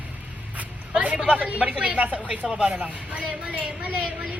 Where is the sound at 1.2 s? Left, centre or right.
Right.